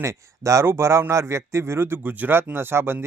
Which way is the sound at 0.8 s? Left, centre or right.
Right.